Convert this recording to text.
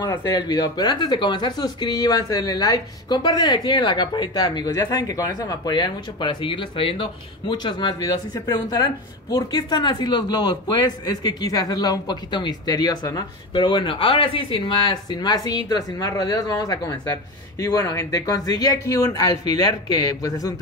A hacer el video. Pero antes de comenzar, suscríbanse, denle like, comparten y activen la campanita, amigos. Ya saben que con eso me apoyarán mucho para seguirles trayendo muchos más videos. Y se preguntarán, ¿por qué están así los globos? Pues es que quise hacerlo un poquito misterioso, ¿no? Pero bueno, ahora sí, sin más intros, sin más rodeos, vamos a comenzar. Y bueno, gente, conseguí aquí un alfiler que pues es un